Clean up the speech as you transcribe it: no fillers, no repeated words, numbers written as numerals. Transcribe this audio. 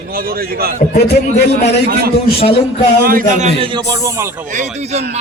প্রথম গোল মানেই কিন্তু শালঙ্কার গার্মেন্টস।